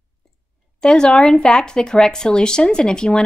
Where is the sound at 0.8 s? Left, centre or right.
Centre.